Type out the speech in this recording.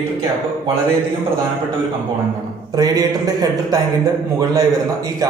Cap വളരെയധികം പ്രധാനപ്പെട്ട ഒരു കമ്പോണന്റ് ആണ്. റേഡിയേറ്ററിന്റെ ഹെഡ് ടാങ്കിന്റെ മുകളിലായി വരുന്ന ഈ